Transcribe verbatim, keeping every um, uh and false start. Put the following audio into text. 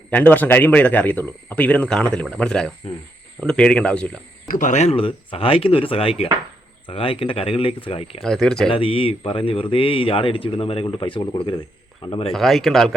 രണ്ട് വർഷം കഴിയുമ്പോഴേ ഇതൊക്കെ അറിയത്തുള്ളൂ. അപ്പോൾ ഇവരൊന്നും കാണത്തില്ല ഇവിടെ, മനസ്സിലായോ? ഉം. അതുകൊണ്ട് പേടിക്കേണ്ട ആവശ്യമില്ല. എനിക്ക് പറയാനുള്ളത്, സഹായിക്കുന്നവർ സഹായിക്കുക, സഹായിക്കേണ്ട കരങ്ങളിലേക്ക് സഹായിക്കുക. അതെ, തീർച്ചയായും. അല്ലാതെ ഈ പറയുന്ന വെറുതെ ഈ ജാട അടിച്ചു വിടുന്നവരെ കൊണ്ട് പൈസ കൊണ്ട് കൊടുക്കരുത്, മണ്ടന്മാരായി. സഹായിക്കേണ്ട ആൾക്കാർ.